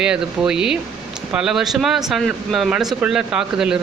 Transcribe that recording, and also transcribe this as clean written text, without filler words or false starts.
அது போய் பல வருஷமாக மனசுக்குள்ளே தாக்குதல்.